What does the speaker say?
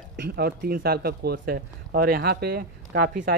और 3 साल का कोर्स है। और यहाँ पे काफ़ी सारी।